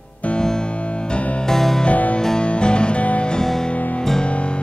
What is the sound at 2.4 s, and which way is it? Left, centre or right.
Music, left.